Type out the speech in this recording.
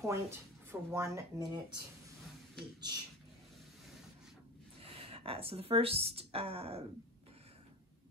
Point for 1 minute each. So the first